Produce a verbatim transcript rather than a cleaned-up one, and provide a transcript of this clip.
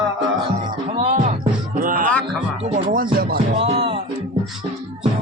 તું ભગવાન છે મારો.